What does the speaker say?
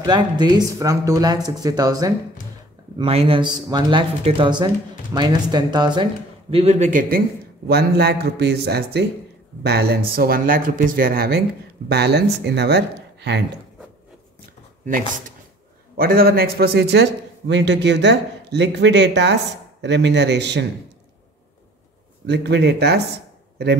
Subtract these from 2,60,000 minus 1,50,000 minus 10,000, we will be getting 1 lakh rupees as the balance. So 1 lakh rupees we are having balance in our hand. Next, what is our next procedure? We need to give the liquidators remuneration. Liquidators